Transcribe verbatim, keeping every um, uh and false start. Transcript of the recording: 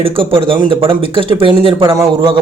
எடுக்க போகிறதாவும் இந்த படம் பிக்கஸ்ட் பேனிந்தியன் படமாக உருவாக்க.